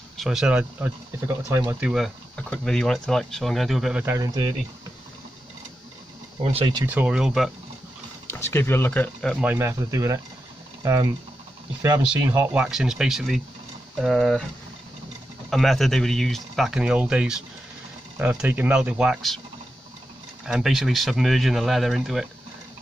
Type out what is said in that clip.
So I said if I got the time I'd do a quick video on it tonight, so I'm going to do a bit of a down and dirty. I wouldn't say tutorial, but to give you a look at my method of doing it. If you haven't seen hot waxing, it's basically a method they would have used back in the old days of taking melted wax and basically submerging the leather into it.